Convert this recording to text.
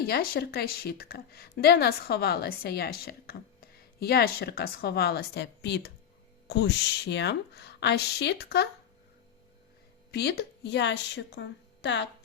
Ящірка і щітка. Де в нас сховалася ящірка? Ящірка сховалася під кущем, а щітка під ящиком. Так.